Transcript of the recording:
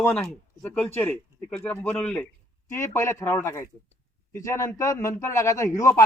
आहे, त्याचं कल्चर आहे, ते कल्चर आपण बनवलेलं आहे, ते पहिल्या थरावर टाकायचं. त्याच्यानंतर नंतर टाकायचा हिरवा पाला.